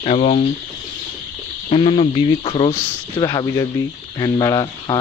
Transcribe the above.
এবং অন্যান্য বিবিধ খরচ, তবে হাবিজাবি, ভ্যান ভাড়া।